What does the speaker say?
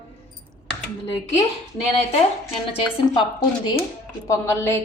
ఇందులోకి నేనైతే నిన్న చేసిన పప్పు ఉంది ఈ పొంగల్లోకి.